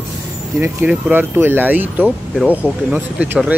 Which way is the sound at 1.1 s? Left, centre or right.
Right.